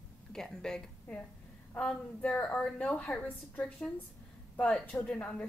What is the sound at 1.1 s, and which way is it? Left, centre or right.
A woman's voice, left.